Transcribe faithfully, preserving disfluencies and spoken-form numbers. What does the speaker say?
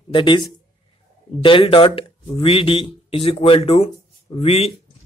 That is del dot V D is equal to V.